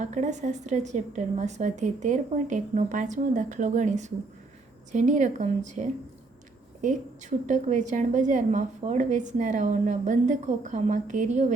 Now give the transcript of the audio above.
આંકડાશાસ્ત્ર ચેપ્ટરમાં સ્વાધ્યાય 13.1નો પાંચમો દાખલો ગણીશું, જેની રકમ છે: એક છૂટક વેચાણ બજારમાં ફળ વેચનારાઓના બંધ ખોખામાં કેરીઓ.